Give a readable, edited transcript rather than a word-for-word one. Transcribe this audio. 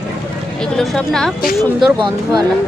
এগুলো সব না খুব সুন্দর গন্ধওয়ালা।